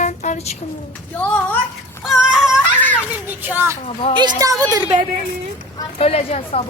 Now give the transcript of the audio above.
Hadi çıkın. Yok. Ananın nikahı. İşte budur bebeğim. Öleceksin sabah.